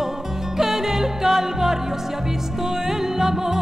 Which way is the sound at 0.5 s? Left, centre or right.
Centre.